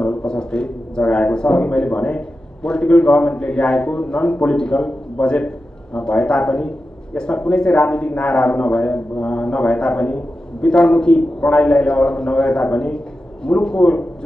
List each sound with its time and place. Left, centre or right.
0.2 s a man's voice: left